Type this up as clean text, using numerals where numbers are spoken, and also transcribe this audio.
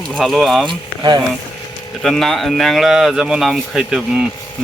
ভালো আম। হ্যাঁ। এটা ন্যাংড়া যেমন আম খাইতে।